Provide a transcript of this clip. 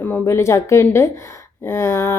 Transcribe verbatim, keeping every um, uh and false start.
മുമ്പിൽ ചക്കയുണ്ട്.